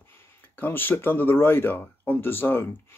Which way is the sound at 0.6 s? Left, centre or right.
Left.